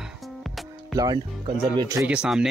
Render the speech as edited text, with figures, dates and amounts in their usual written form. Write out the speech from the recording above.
Plant conservatory के सामने।